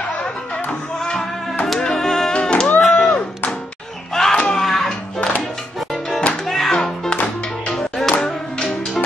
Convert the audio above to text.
Oh, I can't stand it now.